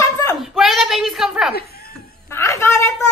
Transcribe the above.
Come from? Where the babies come from? I got it.